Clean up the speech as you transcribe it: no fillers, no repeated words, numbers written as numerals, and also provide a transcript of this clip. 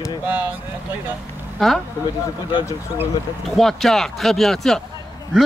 Hein? Faut mettre les épaules dans la direction où on veut mettre la tête. Trois quarts, très bien. Tiens, le